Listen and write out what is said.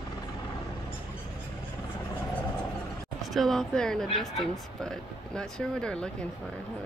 Still off there in the distance, but not sure what they're looking for.